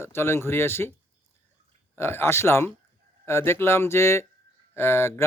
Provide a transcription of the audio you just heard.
চলেন ঘুরে আসি। আসলাম, দেখলাম যে।